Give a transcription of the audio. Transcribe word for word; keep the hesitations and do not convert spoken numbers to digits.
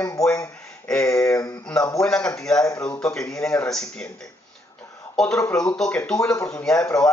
buen, eh, una buena cantidad de producto que viene en el recipiente. Otro producto que tuve la oportunidad de probar.